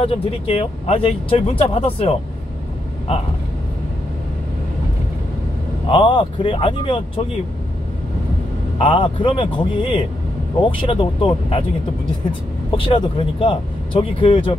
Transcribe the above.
좀 드릴게요. 아, 이제 저희 문자 받았어요. 아, 그래. 아니면 저기, 아, 그러면 거기 혹시라도 또 나중에 또 문제 될지 혹시라도 그러니까 저기 그 저.